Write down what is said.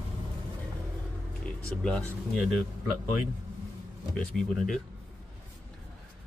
Okay, sebelah ni ada plug point, USB pun ada.